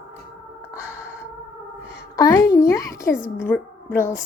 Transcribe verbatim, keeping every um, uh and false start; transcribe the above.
Ay, niye herkes Brawl?